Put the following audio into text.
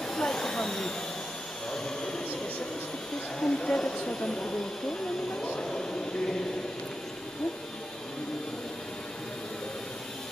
Fluitje van nu. Als je zelfs de pis komt, dat zou dan gewoon tonen.